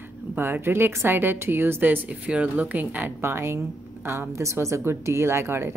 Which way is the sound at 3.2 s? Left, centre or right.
Right.